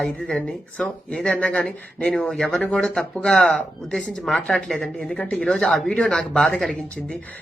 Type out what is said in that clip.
ఇది అండి. సో ఏదన్నా కానీ నేను ఎవరిని కూడా తప్పుగా ఉద్దేశించి మాట్లాడలేదండి. ఎందుకంటే ఈరోజు ఆ వీడియో నాకు బాధ కలిగించింది.